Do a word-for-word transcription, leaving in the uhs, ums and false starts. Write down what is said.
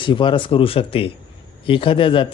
शिफारस करू शकते. एखाद्या जाती.